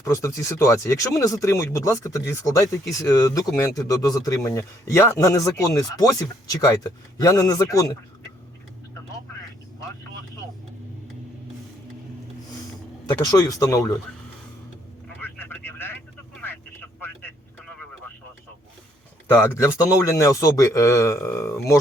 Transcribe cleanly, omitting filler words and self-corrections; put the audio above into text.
Просто в цій ситуації. Якщо мене затримують, будь ласка, тоді складайте якісь документи до затримання. Я на незаконний спосіб, чекайте, я на незаконний. Встановлюють вашу особу. Так а що її встановлювати? Ну ви ж не пред'являєте документи, щоб поліцейські встановили вашу особу. Так, для встановлення особи можна.